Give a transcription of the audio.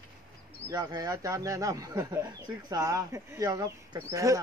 อยากให้อาจารย์แนะนำ ศึกษาเกี่ยวกับกระแสน้ำ